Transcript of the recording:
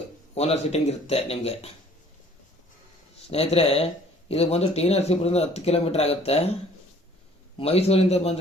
Owner sitting ಇರುತ್ತೆ ನಿಮಗೆ. ಸ್ನೇಹಿತರೆ, ಇದು ಬಂದು ಟಿ ನರಸೀಪುರದಿಂದ 10 ಕಿಲೋಮೀಟ್ರ್ ಆಗುತ್ತೆ. ಮೈಸೂರಿಂದ ಬಂದರೆ.